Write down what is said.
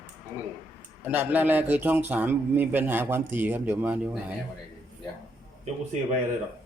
ของมึง อันดับแรกๆคือช่อง3มีปัญหาความถี่ครับเดี๋ยวมาเดี๋ยวหาย ไหนๆอะไรเนี่ยเดี๋ยว เดี๋ยวกูซื้อไปเลยดอก